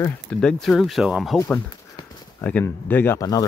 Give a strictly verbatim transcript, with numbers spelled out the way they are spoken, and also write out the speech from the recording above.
To dig through, so I'm hoping I can dig up another.